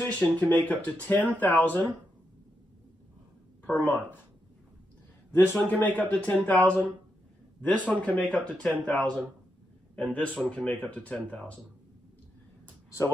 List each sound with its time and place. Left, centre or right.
0.0 s speech: left
3.7 s speech: centre
5.3 s speech: left